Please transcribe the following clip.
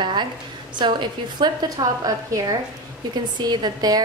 Bag. So if you flip the top up here, you can see that there